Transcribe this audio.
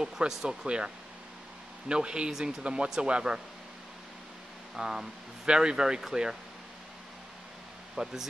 Crystal clear. No hazing to them whatsoever. Very, very clear. But the